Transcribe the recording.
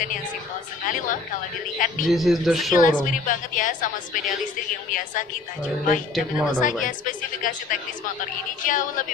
Yang simpel sekali loh kalau dilihat nih. This is the showroom. Sekilas Mirip banget ya sama sepeda listrik yang biasa kita jumpai. Electric Tapi tentu saja motorbike. Spesifikasi teknis motor ini jauh lebih